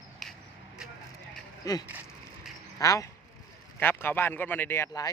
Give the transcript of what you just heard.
เอา กลับเข้าบ้านก่อน มันได้แดดหลาย